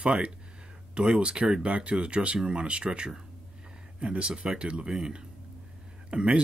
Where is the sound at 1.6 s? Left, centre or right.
Right.